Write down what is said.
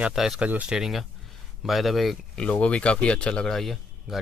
आता है इसका जो स्टीयरिंग है। By the way लोगो भी काफ़ी अच्छा लग रहा है ये गाड़ी।